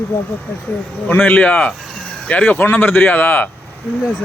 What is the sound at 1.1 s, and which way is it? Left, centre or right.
Speech, left.